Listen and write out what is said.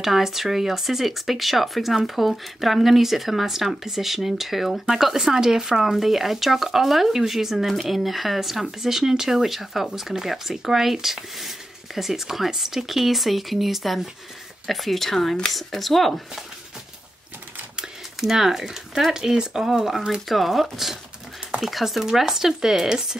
Dies through your Sizzix Big Shot, for example, but I'm going to use it for my stamp positioning tool. I got this idea from the Edgehog Olo. She was using them in her stamp positioning tool, which I thought was going to be absolutely great because it's quite sticky, so you can use them a few times as well. Now, that is all I got, because the rest of this